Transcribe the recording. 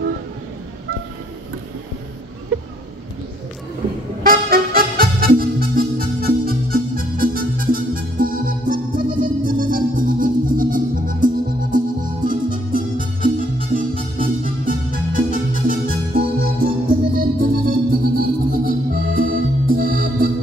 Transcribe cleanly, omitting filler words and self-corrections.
(no speech)